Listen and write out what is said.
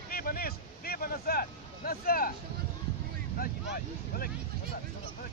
Диба ниже, Диба назад, назад! Ззаді, Вань, великий, назад, назад, великий.